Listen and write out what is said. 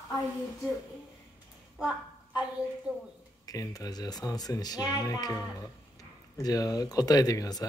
Are you doing? What are you doing? ケンタ、じゃあ算数にしようね、今日は。じゃあ答えてみなさい。